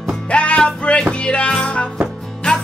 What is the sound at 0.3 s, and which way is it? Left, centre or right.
Music, left.